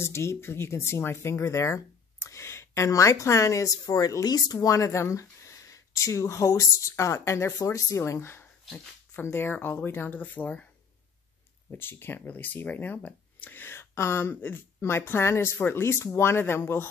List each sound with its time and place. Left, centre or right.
0.0 s speech: left
5.7 s speech: left
9.4 s speech: left
11.7 s speech: left
13.7 s speech: left
14.3 s speech: left
14.8 s speech: left